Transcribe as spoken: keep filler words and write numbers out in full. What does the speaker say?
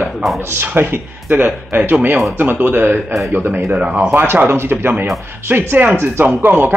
哦，所以这个哎就没有这么多的呃有的没的了哈，花俏的东西就比较没有。所以这样子总共我看。